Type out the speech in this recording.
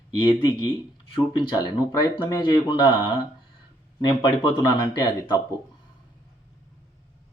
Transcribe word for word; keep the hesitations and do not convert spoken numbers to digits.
ఎదిగి చూపించాలి. నువ్వు ప్రయత్నమే చేయకుండా నేను పడిపోతున్నానంటే అది తప్పు.